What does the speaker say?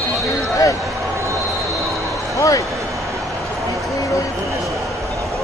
Hey, all right. Be clean on your finishes.